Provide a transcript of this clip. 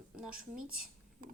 Нашу мідь.